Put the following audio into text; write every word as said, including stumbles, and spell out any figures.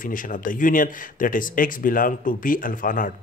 Definition of the union, that is x belong to B alpha naught.